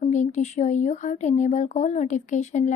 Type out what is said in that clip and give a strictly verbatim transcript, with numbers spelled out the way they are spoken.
I'm going to show you how to enable call notification.